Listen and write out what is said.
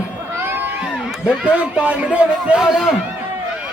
เบนซินต่อยไม่ได้เบนซิน เอาเร็ว